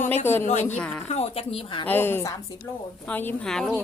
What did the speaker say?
ไม่เกิน 25 เฮาจัก25 โล 30 โล เอา 25 โล